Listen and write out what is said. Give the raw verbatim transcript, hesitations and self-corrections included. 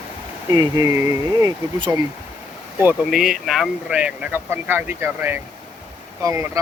อือหือคุณผู้ชม โอ้ตรงนี้น้ำแรงนะครับ ค่อนข้างที่จะแรง ต้องระ